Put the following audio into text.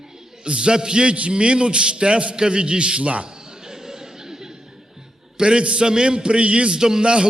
За 5 минут Штефка відійшла. Перед самим приїздом на.